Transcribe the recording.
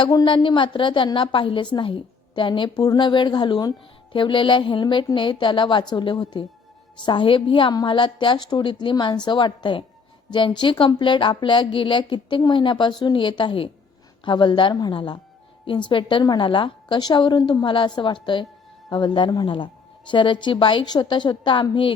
त्या गुंडांनी मात्र त्यांना पाहिलेच नाही. त्याने पूर्ण वेळ घालून ठेवलेल्या हेल्मेटने त्याला वाचवले होते. साहेब, ही आम्हाला त्याच टोळीतली माणसं वाटतंय, ज्यांची कंप्लेंट आपल्या गेल्या कित्येक महिन्यापासून येत आहे, हवालदार म्हणाला. इन्स्पेक्टर म्हणाला, कशावरून तुम्हाला असं वाटतंय? हवालदार म्हणाला, शरदची बाईक शोधता शोधता आम्ही.